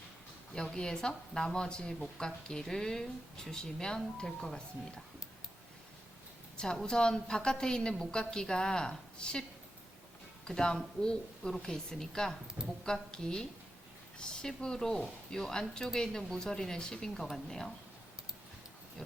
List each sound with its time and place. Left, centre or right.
0.5 s speech: centre
6.6 s speech: centre
10.4 s speech: centre